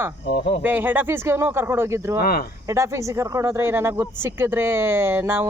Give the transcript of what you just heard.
ಓಹೋ. ಹೆಡ್ ಆಫೀಸ್ಗೂ ಕರ್ಕೊಂಡು ಹೋಗಿದ್ರು. ಹೆಡ್ ಆಫೀಸ್ಗೆ ಕರ್ಕೊಂಡು ಹೋದ್ರೆ ಏನಾನ ಗೊತ್ತು ಸಿಕ್ಕಿದ್ರೆ ನಾವು.